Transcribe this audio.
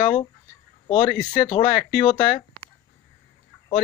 वो, और इससे थोड़ा एक्टिव होता है। और।